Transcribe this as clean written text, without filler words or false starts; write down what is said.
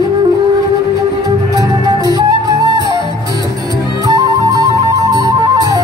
(no speech)